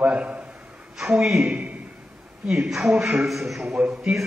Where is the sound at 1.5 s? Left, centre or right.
Right.